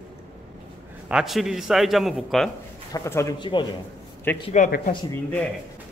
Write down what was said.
아치리지 사이즈 한번 볼까요? 잠깐 저 좀 찍어줘. 제 키가 182인데.